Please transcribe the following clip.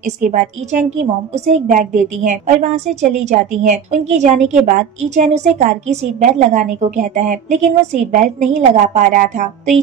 इसके बाद ईचैन की मॉम उसे एक बैग देती है और वहाँ से चली जाती है। उनके जाने के बाद ईचैन उसे कार की सीट बेल्ट लगाने को कहता है, लेकिन वो सीट बेल्ट नहीं लगा पा रहा था। तो।